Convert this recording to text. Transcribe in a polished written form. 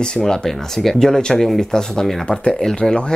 La pena, así que yo le echaría un vistazo también. Aparte, el reloj.